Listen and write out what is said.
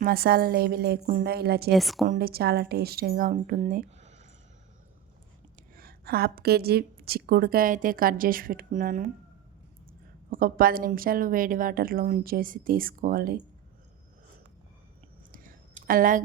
మసాలాలు ఏవి లేకుండా ఇలా చేసుకోండి, చాలా టేస్టీగా ఉంటుంది. హాఫ్ కేజీ చిక్కుడుకాయ అయితే కట్ చేసి పెట్టుకున్నాను. ఒక 10 నిమిషాలు వేడి వాటర్లో ఉంచేసి తీసుకోవాలి. అలాగే.